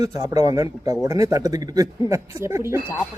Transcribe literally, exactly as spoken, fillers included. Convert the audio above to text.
சாப்பிட வாங்கன்னு கூப்பிட்டாங்க. உடனே தட்டை தூக்கிட்டு போய் எப்படியும் சாப்பிட.